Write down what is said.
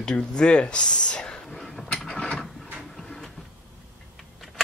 Do this.